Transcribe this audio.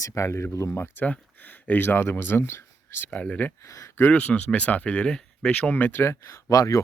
Siperleri bulunmakta. Ecdadımızın siperleri. Görüyorsunuz mesafeleri 5-10 metre var yok.